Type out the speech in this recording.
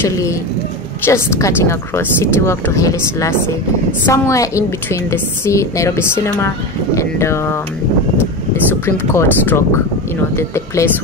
Actually just cutting across City Walk to Haile Selassie, somewhere in between the Nairobi Cinema and the Supreme Court stroke, you know, the place.